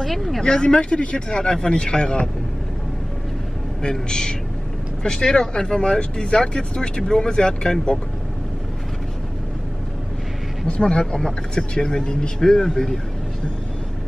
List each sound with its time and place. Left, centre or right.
0.0 s speech: centre
0.4 s speech: centre
4.1 s speech: centre
10.7 s speech: left